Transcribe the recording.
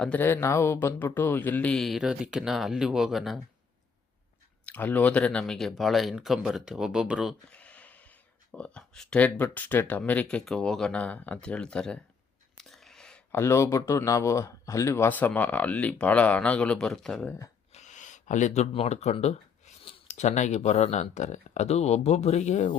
ಅಂದರೆ ನಾವು ಬಂದ್ಬಿಟ್ಟು ಎಲ್ಲಿ ಇರೋದಕ್ಕಿಂತ ಅಲ್ಲಿ ಹೋಗೋಣ, ಅಲ್ಲಿ ಹೋದರೆ ನಮಗೆ ಭಾಳ ಇನ್ಕಮ್ ಬರುತ್ತೆ. ಒಬ್ಬೊಬ್ಬರು ಸ್ಟೇಟ್ ಬಿಟ್ಟು ಸ್ಟೇಟ್ ಅಮೇರಿಕಕ್ಕೆ ಹೋಗೋಣ ಅಂತ ಹೇಳ್ತಾರೆ. ಅಲ್ಲಿ ಹೋಗ್ಬಿಟ್ಟು ನಾವು ಅಲ್ಲಿ ವಾಸ ಅಲ್ಲಿ ಭಾಳ ಹಣಗಳು ಬರುತ್ತವೆ, ಅಲ್ಲಿ ದುಡ್ಡು ಮಾಡಿಕೊಂಡು ಚೆನ್ನಾಗಿ ಬರೋಣ ಅಂತಾರೆ. ಅದು ಒಬ್ಬೊಬ್ಬರಿಗೆ.